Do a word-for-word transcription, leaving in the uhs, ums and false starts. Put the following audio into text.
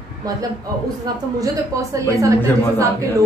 मतलब उस हिसाब से मुझे तो पर्सनली ऐसा लगता है जिस हिसाब के।